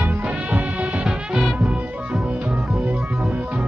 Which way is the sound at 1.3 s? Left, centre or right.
Centre.